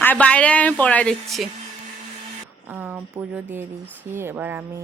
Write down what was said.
আর বাইরে আমি পড়াই দিচ্ছি। পুজো দিয়ে দিয়েছি। এবার আমি।